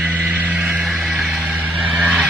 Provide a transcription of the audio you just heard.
(no speech)